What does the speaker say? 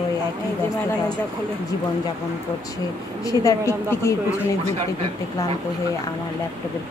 একই ব্যস্ততা জীবনযাপন করছে। সে তার টিকটিকির পিছনে ঘুরতে ঘুরতে ক্লান্ত হয়ে আমার ল্যাপটপের।